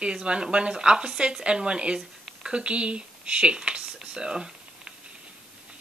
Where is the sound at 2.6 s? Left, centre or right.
Right.